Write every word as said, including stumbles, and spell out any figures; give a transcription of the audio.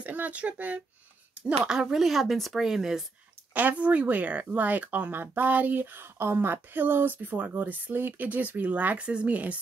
Am I tripping? No, I really have been spraying this everywhere, like on my body, on my pillows before I go to sleep. It just relaxes me and